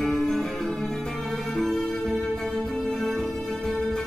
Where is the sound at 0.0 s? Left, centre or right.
Centre.